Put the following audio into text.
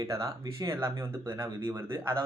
தான் விஷயம் எல்லாமே வந்து பார்த்தீங்கன்னா வெளியே வருது. அதாவது.